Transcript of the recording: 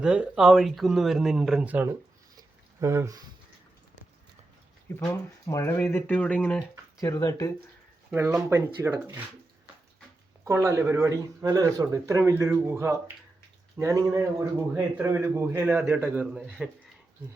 ഇത് ആ വഴിക്കൊന്ന് വരുന്ന എൻട്രൻസ് ആണ്. ഇപ്പം മഴ പെയ്തിട്ട് ഇവിടെ ഇങ്ങനെ ചെറുതായിട്ട് വെള്ളം പനിച്ച് കിടക്കുന്നുണ്ട്. കൊള്ളാല്ലേ പരിപാടി, നല്ല രസമുണ്ട്. ഇത്രയും വലിയൊരു ഗുഹ, ഞാനിങ്ങനെ ഒരു ഗുഹ, ഇത്രയും വലിയ ഗുഹയിൽ ആദ്യമായിട്ടാണ് കയറുന്നത്.